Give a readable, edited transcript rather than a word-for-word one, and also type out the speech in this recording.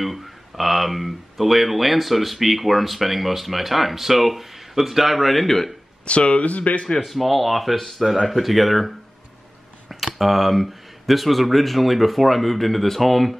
The lay of the land, so to speak, where I'm spending most of my time. So let's dive right into it. So this is basically a small office that I put together. This was originally before I moved into this home.